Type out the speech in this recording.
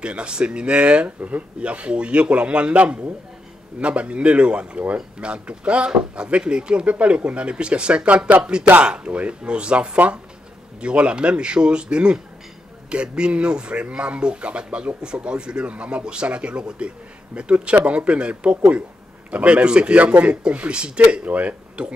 Na séminaire ya koyekola mwa ndambu na bamindele wana. Mais en tout cas, avec les qui on ne peut pas les condamner, puisque 50 ans plus tard, nos enfants diront la même chose de nous, ke bino vraiment mboka bato bazokufa, baovioler bamama, bosalaka eloko te. Mais totia bango mpe na époque oyo avec tout ce qu'il y a comme complicité.